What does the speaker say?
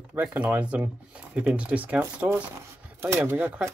Recognise them if you've been to discount stores. But yeah, we're going to crack